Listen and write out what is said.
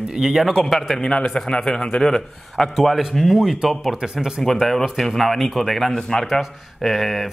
Y ya no comprar terminales de generaciones anteriores, actuales muy top por 350 euros, tienes un abanico de grandes marcas.